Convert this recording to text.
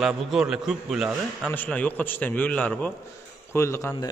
Бугор lar ko'p bo'ladi. Ana shularni yo'qotishda ham yo'llari bor. Qo'lni qanday.